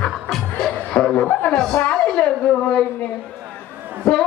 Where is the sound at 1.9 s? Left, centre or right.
Centre.